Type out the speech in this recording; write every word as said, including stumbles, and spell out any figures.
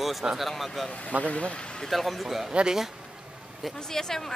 Cuma sekarang magang. Magang di mana? Di Telkom juga. Ini adiknya? Dek. Masih S M A.